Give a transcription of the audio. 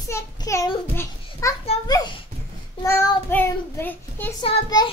September, October, November, December.